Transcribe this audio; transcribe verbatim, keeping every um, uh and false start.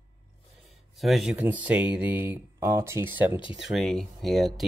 So as you can see, the R T seventy-three here,